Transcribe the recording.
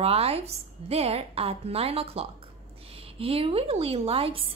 Arrives there at 9 o'clock. He really likes.